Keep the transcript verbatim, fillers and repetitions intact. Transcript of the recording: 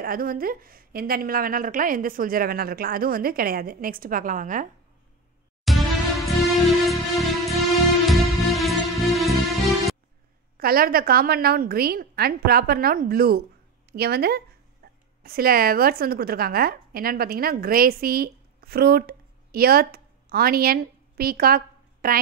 அது வந்து எந்த அனிமலாக வேணாலும் இருக்கலாம், எந்த சோல்ஜராக வேணாலும் இருக்கலாம், அதுவும் வந்து கிடையாது. நெக்ஸ்ட் பார்க்கலாம் வாங்க. Colour the common noun green and proper noun blue. இங்கே வந்து சில வேர்ட்ஸ் வந்து கொடுத்துருக்காங்க. என்னென்னு பார்த்தீங்கன்னா grassy, fruit, earth, onion, peacock.